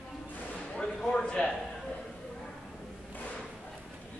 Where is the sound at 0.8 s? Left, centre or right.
Centre.